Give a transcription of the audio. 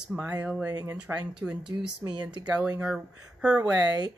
Smiling and trying to induce me into going her way.